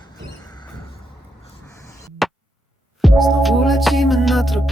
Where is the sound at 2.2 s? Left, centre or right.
Centre.